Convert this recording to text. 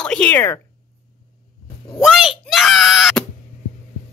Here! Wait, no!